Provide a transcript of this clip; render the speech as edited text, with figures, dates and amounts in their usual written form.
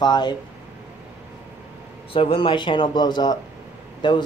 5. So when my channel blows up, those